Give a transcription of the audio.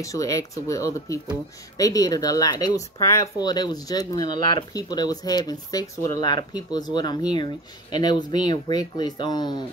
Sexually active with other people. They did it a lot. They was prideful. They was juggling a lot of people. They was having sex with a lot of people is what I'm hearing. And they was being reckless on.